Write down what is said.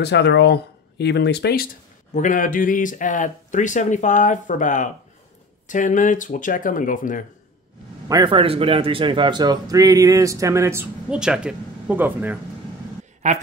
Notice how they're all evenly spaced. We're gonna do these at 375 for about 10 minutes. We'll check them and go from there. My air fryer doesn't go down to 375, so 380 it is, 10 minutes. We'll check it. We'll go from there. After